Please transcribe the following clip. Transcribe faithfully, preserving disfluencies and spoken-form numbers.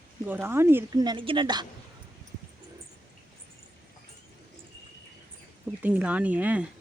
இங்கே ஒரு ஆணி இருக்குன்னு நினைக்கிறேன்டா. பார்த்தீங்களா ஆணியை?